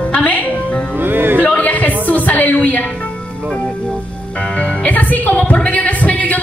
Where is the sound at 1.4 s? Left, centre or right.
Left.